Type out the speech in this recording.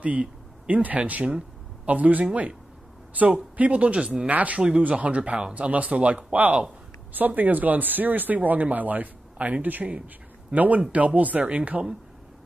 The intention of losing weight. So people don't just naturally lose 100 pounds unless they're like, wow, something has gone seriously wrong in my life. I need to change. No one doubles their income.